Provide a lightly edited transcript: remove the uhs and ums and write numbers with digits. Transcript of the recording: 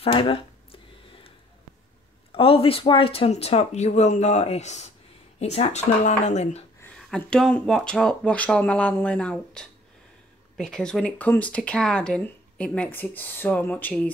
Fibre. All this white on top, you will notice, it's actually lanolin. I don't wash all my lanolin out because when it comes to carding, it makes it so much easier.